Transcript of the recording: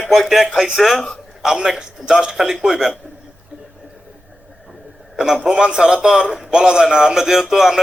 কয়টা খাইছে আপনি জাস্ট খালি কইবেন, কেন প্রমাণ ছাড়া তো আর বলা যায় না। আপনি যেহেতু।